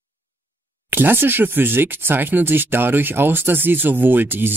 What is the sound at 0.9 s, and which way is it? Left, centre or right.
Speech, right.